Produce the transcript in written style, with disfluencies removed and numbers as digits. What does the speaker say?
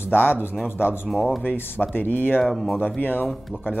Os dados, né, os dados móveis, bateria, modo avião, localização.